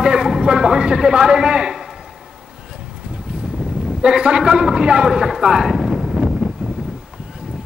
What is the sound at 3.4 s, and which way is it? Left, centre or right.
Vehicle, centre.